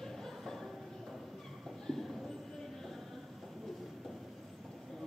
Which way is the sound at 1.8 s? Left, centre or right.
Centre.